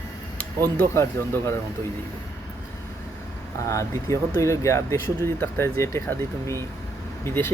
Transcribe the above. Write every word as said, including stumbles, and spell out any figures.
অন্ধকার যে অন্ধকারের মতো হয়ে যাইব। আর দ্বিতীয় কথা হইল গিয়া, দেশও যদি থাকতে যে টেকা দিয়ে তুমি বিদেশে।